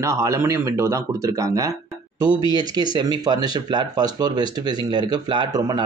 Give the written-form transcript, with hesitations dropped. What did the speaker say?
Aluminium window தான் கொடுத்துருக்காங்க. 2 BHK semi furnished flat, first floor west ஃபேஸிங்கில் இருக்குது. ஃப்ளாட் ரொம்ப.